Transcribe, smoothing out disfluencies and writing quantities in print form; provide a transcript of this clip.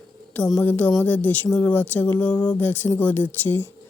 তো আমরা কিন্তু আমাদের দেশি মুরগির বাচ্চাগুলোরও ভ্যাকসিন করে দিচ্ছি।